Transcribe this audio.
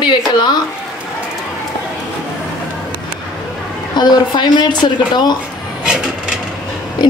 வைக்கலாம். அது ஒரு 5 மினிட்ஸ் இருக்கட்டும்.